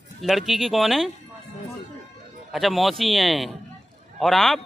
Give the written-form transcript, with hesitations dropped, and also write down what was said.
लड़की की कौन है? अच्छा, मौसी हैं। और आप?